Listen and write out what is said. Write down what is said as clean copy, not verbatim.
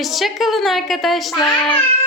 Hoşçakalın arkadaşlar.